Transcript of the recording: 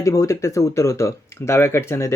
बहुतेक त्याचं उत्तर होतं. डाव्याकडच्या नद्या.